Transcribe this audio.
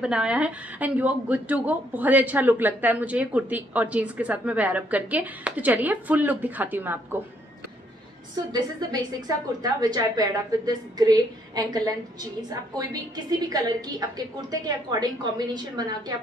बनाया है and you are good to go. बहुत ही अच्छा लुक लगता है मुझे ये कुर्ती और जीन्स के साथ में वेयर अप करके। तो चलिए फुल लुक दिखाती हूँ मैं आपको। So this is the basic सा kurta which I paired up with this grey ankle length jeans. आप कोई भी किसी भी कलर की आपके कुर्ते के अकॉर्डिंग कॉम्बिनेशन बना के आप